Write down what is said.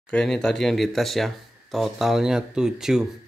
Oke, ini tadi yang dites ya, totalnya 7.